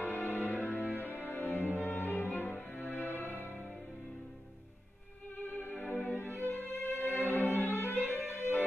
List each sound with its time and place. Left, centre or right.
0.0 s music: left
0.8 s music: right
1.1 s music: left
3.3 s music: right
5.4 s music: left
6.7 s violin: left
8.2 s music: right